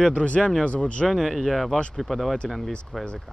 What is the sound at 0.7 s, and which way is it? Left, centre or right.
Speech, left.